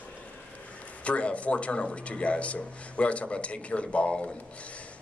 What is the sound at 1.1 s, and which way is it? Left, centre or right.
Speech, left.